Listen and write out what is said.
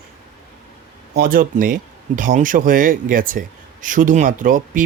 অযত্নে ধ্বংস হয়ে গেছে। শুধুমাত্র।